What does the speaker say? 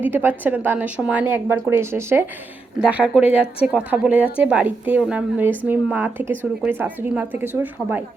দিতে পারছে না, তা না, সমানে একবার করে এসে এসে দেখা করে যাচ্ছে, কথা বলে যাচ্ছে বাড়িতে। ওনার রেশমির মা থেকে শুরু করে শাশুড়ি মা থেকে শুরু করে সবাই।